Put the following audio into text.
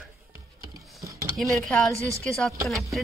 ये मेरे ख्याल से इसके साथ कनेक्टेड।